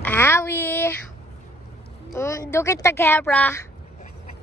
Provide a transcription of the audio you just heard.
Owie. Look at the camera.